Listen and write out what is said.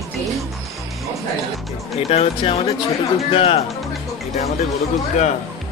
এটা হচ্ছে আমাদের ছোট দুর্গা, এটা আমাদের বড় দুর্গা।